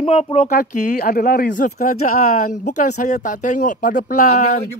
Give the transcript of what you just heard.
50 kaki adalah reserve kerajaan. Bukan saya tak tengok pada pelan.